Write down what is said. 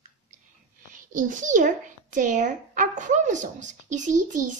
In here, there are chromosomes. You see these